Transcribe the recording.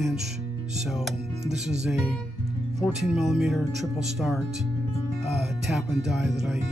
Inch. So this is a 14 millimeter triple start tap and die that I